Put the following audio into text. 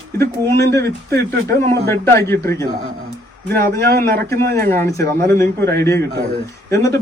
ഇത് കൂണിന്റെ വിത്ത് ഇട്ടിട്ട് നമ്മൾ ബെഡാക്കി ഇട്ടിരിക്കുന്ന. ഇതിനകത്ത് ഞാൻ നിറയ്ക്കുന്നത് ഞാൻ കാണിച്ചു തരാം, എന്നാലും നിങ്ങൾക്ക് ഒരു ഐഡിയ കിട്ടുള്ളൂ. എന്നിട്ട്.